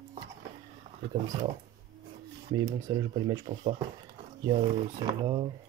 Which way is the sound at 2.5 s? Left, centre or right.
Right.